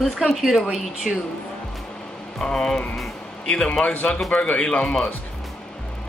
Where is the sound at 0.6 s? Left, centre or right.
Centre.